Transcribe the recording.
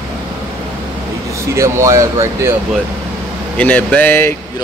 You just see them wires right there, but in that bag, you know.